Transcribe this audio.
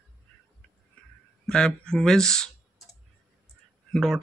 Appwiz dot.